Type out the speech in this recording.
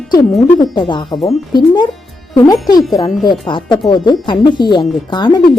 மூடிவிட்டதாகவும் பின்னர் கிணற்றை திறந்து பார்த்தபோது கண்ணகியை அங்கு காணவில்லை.